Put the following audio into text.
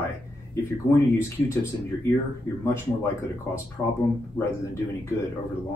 If you're going to use Q-tips in your ear, you're much more likely to cause problem rather than do any good over the long